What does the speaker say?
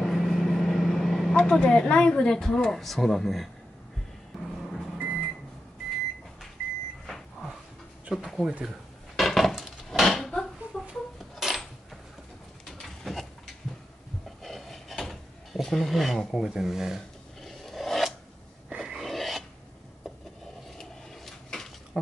後でナイフで取ろう。そうだね。あ、ちょっと焦げてる。奥の方のが焦げてるね。あ。